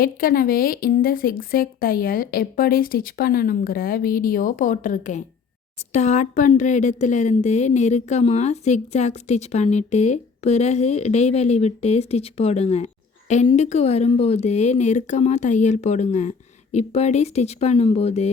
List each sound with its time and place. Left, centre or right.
0.0 s a woman's voice: left